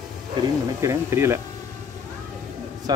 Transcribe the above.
தெரியும்னு நினைக்கிறேன், தெரியலை.